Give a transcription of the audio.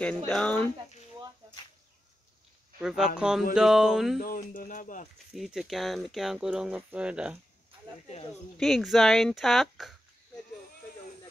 Down. River come down. See it, you can't go down no further. Pigs are intact.